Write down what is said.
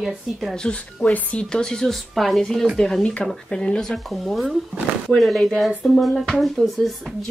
Y así trae sus huesitos y sus panes y los deja en mi cama. Esperen, los acomodo. Bueno, la idea es tomarla acá, entonces.